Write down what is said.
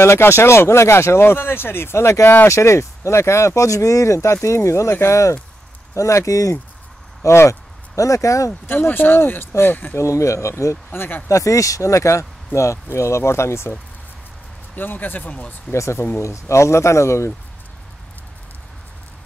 Anda cá, Sherlock, anda cá, Sherlock. Anda, xerife. Anda cá, xerife, anda cá, podes vir, está tímido, anda cá. Anda aqui. Ó, anda cá, anda cá. Oh, ele não vê, ó. Anda cá. Está fixe? Anda cá. Não, ele aborta a missão. Ele não quer ser famoso. Não quer ser famoso. Ele não está na dúvida.